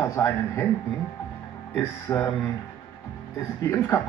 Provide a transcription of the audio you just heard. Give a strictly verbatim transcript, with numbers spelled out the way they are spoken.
Seinen Händen ist, ähm, ist die Impfkampagne.